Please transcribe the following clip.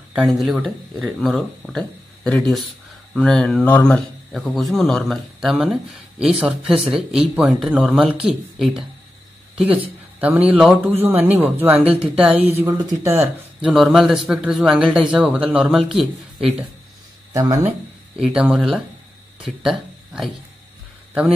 ଟାଣିଦେଲି ଗୋଟେ ମୋର ଗୋଟେ ରେଡିୟସ୍, ମାନେ ନର୍ମାଲ, ୟାକୁ କହୁଛି ମୁଁ ନର୍ମାଲ। ତା ମାନେ ଏଇ ସର୍ଫେସରେ ଏଇ ପଏଣ୍ଟରେ ନର୍ମାଲ କିଏ? ଏଇଟା, ଠିକ ଅଛି। ତା ମାନେ ଏ ଲ ଟୁ ଯୋଉ ମାନିବ, ଯୋଉ angle theta I is equal to theta R, ଯୋଉ ନର୍ମାଲ ରେସ୍ପେକ୍ଟରେ ଯୋଉ ଆଙ୍ଗେଲଟା ହିସାବ ହବ, ତାହେଲେ ନର୍ମାଲ କିଏ? ଏଇଟା। ତା ମାନେ ଏଇଟା ମୋର ହେଲା ଥିଟା I. ତାମାନେ।